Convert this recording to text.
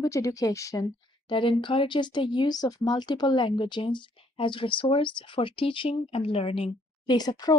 Education that encourages the use of multiple languages as resource for teaching and learning. This approach.